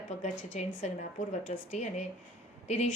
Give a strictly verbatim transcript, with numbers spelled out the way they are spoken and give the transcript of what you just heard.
ગચ્છ જૈન સંઘના પૂર્વ ટ્રસ્ટી અને ટીની.